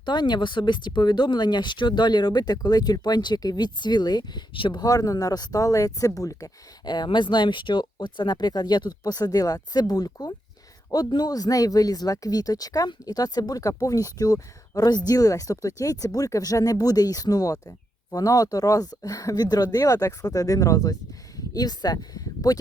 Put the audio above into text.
Питання в особисті повідомлення, що далі робити, коли тюльпанчики відцвіли, щоб гарно наростали цибульки. Ми знаємо, що оце, наприклад, я тут посадила цибульку одну, з неї вилізла квіточка, і та цибулька повністю розділилась. Тобто тієї цибульки вже не буде існувати. Вона ото раз відродила, так сказати, один раз ось. І все. Потім